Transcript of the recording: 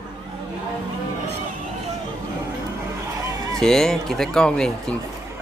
เชกินไส้กรอกดิกิน